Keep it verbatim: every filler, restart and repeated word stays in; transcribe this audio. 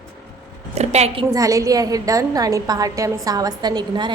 तर पॅकिंग झालेली आहे डन आणि पहाटे आम्ही सहा वाजता निघणार.